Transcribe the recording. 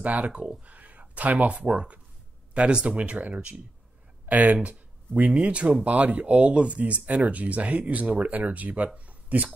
Sabbatical, time off work. That is the winter energy. And we need to embody all of these energies. I hate using the word energy, but these